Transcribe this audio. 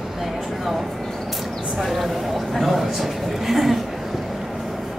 No. Sorry. No, it's okay.